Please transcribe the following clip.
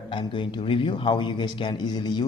I'm going to review how you guys can easily use.